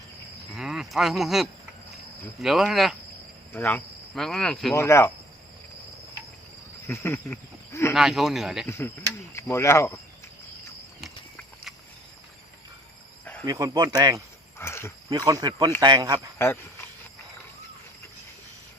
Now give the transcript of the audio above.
ไอ้มึงฮึบ เดี๋ยวนะ มันยัง มันก็น่าถึง หมดแล้ว มันน่าโชว์เหนือเด้ หมดแล้ว มีคนปล้นแตง มีคนเผ็ดปล้นแตงครับ ครับ